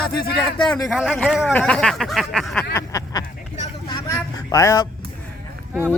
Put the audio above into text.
ทีมสีแดงแต้มหนึ่งคันลังแท้ ไปครับ โอ้